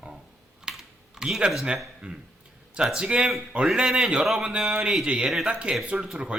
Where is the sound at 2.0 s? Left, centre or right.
Centre.